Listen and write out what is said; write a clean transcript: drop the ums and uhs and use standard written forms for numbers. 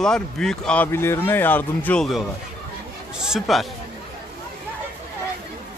Büyük abilerine yardımcı oluyorlar. Süper.